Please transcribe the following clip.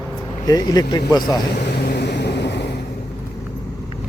हे electric bus आहे.